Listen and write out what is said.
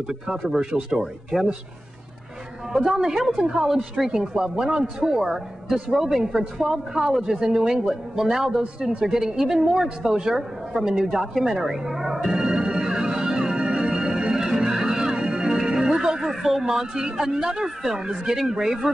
With a controversial story. Candace? Well, Don, the Hamilton College Streaking Club went on tour disrobing for 12 colleges in New England. Well, now those students are getting even more exposure from a new documentary. Move over Full Monty, another film is getting rave reviews.